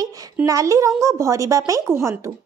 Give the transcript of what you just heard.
ନାଲି ରଙ୍ଗ ଭରିବା ପାଇଁ କୁହନ୍ତୁ।